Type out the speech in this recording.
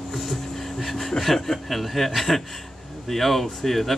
And the old theatre, that